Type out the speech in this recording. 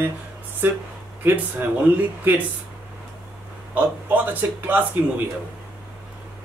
सिर्फ किड्स हैं, only kids, और बहुत अच्छे क्लास की मूवी है वो।